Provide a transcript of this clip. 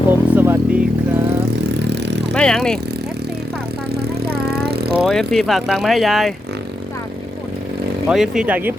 ผมสวัสดีครับ แม่หยังนี่ FC ฝากตังค์มาให้ยาย โอ้ FC ฝากตังค์มาให้ยาย จากญี่ปุ่น ขอ FC จากญี่